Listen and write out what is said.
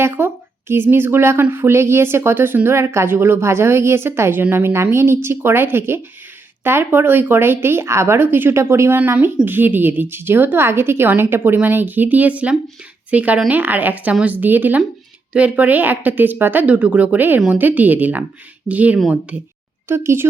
দেখো কিশমিশগুলো এখন ফুলে গিয়েছে কত সুন্দর, আর কাজুগুলো ভাজা হয়ে গিয়েছে, তাই জন্য আমি নামিয়ে নিচ্ছি কড়াই থেকে। তারপর ওই কড়াইতেই আবারও কিছুটা পরিমাণ আমি ঘি দিয়ে দিচ্ছি। যেহেতু আগে থেকে অনেকটা পরিমাণে ঘি দিয়েছিলাম সেই কারণে আর এক চামচ দিয়ে দিলাম। তো এরপরে একটা তেজপাতা দু টুকরো করে এর মধ্যে দিয়ে দিলাম ঘিয়ের মধ্যে। তো কিছু